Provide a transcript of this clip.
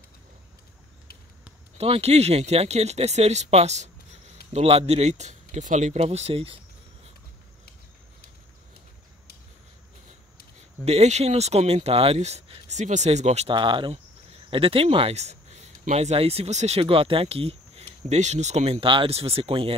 Então aqui, gente, é aquele terceiro espaço do lado direito que eu falei pra vocês. Deixem nos comentários se vocês gostaram. Ainda tem mais. Mas aí, se você chegou até aqui, deixe nos comentários se você conhece.